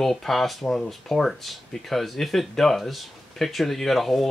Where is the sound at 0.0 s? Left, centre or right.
Centre.